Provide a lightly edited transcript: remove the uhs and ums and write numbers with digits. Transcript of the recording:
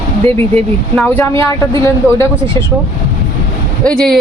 দেবী দেবী না, ওই যে আমি আরেকটা দিলেন, ওইটা কোথায় শেষ হোক। এই যে।